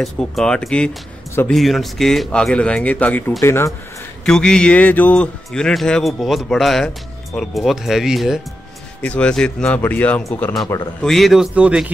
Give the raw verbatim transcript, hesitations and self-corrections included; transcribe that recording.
इसको काट के सभी यूनिट्स के आगे लगाएंगे ताकि टूटे ना, क्योंकि ये जो यूनिट है वो बहुत बड़ा है और बहुत हैवी है, इस वजह से इतना बढ़िया हमको करना पड़ रहा है। तो ये दोस्तों देखिए।